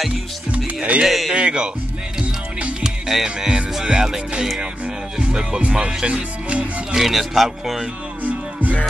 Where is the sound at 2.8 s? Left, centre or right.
Centre.